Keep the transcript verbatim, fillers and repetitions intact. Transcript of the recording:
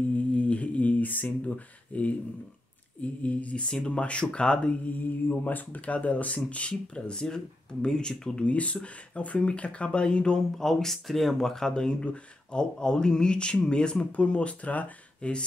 E, e sendo e, e, e sendo machucada, e, e o mais complicado é ela sentir prazer por meio de tudo isso. É um filme que acaba indo ao, ao extremo, acaba indo ao, ao limite mesmo por mostrar esse.